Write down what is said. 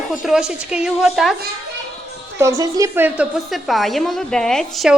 Трошечки його, так? Хто вже зліпив, то посипає, молодець. Ще.